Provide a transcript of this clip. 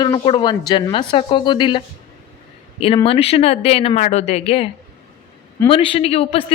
ಕೂಡ ಒಂದು ಜನ್ಮ ಸಾಕೋಗೋದಿಲ್ಲ. ಇನ್ನು ಮನುಷ್ಯನ ಅಧ್ಯಯನ ಮಾಡೋದು ಹೇಗೆ? ಮನುಷ್ಯನಿಗೆ ಉಪಸ್ಥಿತಿ.